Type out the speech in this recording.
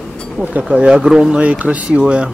Вот какая огромная и красивая.